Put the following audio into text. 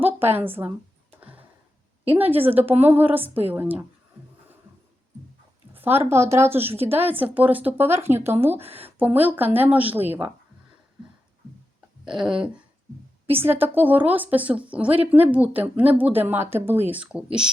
Пензлем, іноді за допомогою розпилення. Фарба одразу ж в'їдається в пористу поверхню, тому помилка неможлива. Після такого розпису виріб не буде мати блиску. І